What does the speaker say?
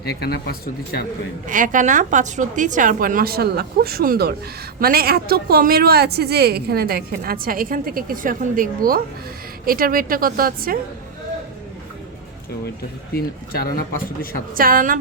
1 আনা 5 রতি 4 পয়েন্ট। 1 আনা 5 রতি 4 পয়েন্ট, মাশাল্লাহ খুব সুন্দর। মানে এত কমেরও আছে যে এখানে দেখেন। আচ্ছা, এখান থেকে কিছু এখন দেখবো। এটার ওয়েটটা কত আছে? তো এটা 4 আনা 5 রতি 7। 4 আনা।